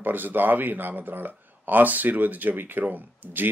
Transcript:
பரிசுத்த ஆவியின் நாமத்தினால ஆசீர்வதி ஜெபிக்கிறோம்.